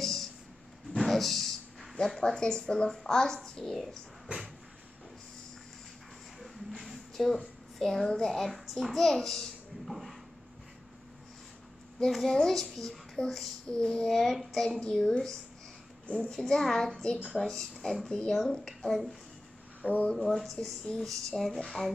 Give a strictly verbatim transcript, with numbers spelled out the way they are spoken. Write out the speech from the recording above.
The pot is full of ostrich to fill the empty dish. The village people heard the news. Into the house they crushed, and the young and old want to see Shen and.